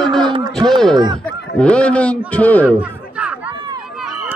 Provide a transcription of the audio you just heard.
Warning 12. Warning 12.